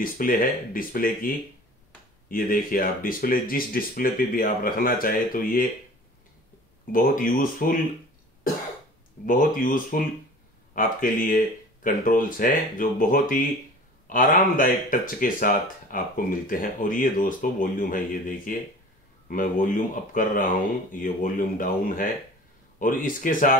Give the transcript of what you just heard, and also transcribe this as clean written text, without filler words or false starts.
Display है, display की ये देखिए आप डिस्प्ले, जिस डिस्प्ले पे भी आप रखना चाहे तो ये बहुत यूजफुल आपके लिए कंट्रोल्स हैं जो बहुत ही आरामदायक टच के साथ आपको मिलते हैं। और ये दोस्तों वॉल्यूम है, ये देखिए मैं वॉल्यूम अप कर रहा हूँ, ये वॉल्यूम डाउन है। और इसके साथ।